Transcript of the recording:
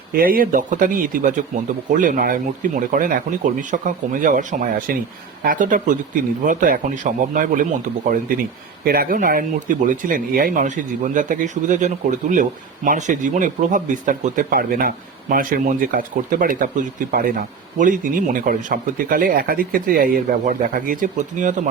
AI এর দক্ষতা নিয়ে ইতিবাচক মন্তব্য করলেও নারায়ণ মূর্তি মনে করেন, এখনই কর্মীর সংখ্যা কমে যাওয়ার সময় আসেনি। এতটা প্রযুক্তি নির্ভরতা এখনই সম্ভব নয় বলে মন্তব্য করেন তিনি। এর আগেও নারায়ণ মূর্তি বলেছিলেন, এআই মানুষের জীবনযাত্রাকে সুবিধাজনক করে তুললেও মানুষের জীবনে প্রভাব বিস্তার করতে পারবে না। মানুষের মন যে কাজ করতে পারে তা প্রযুক্তি পারে না বলেই তিনি মনে করেন। সাম্প্রতিককালে একাধিক ক্ষেত্রে এআই এর ব্যবহার দেখা গিয়েছে। প্রতিনিয়ত।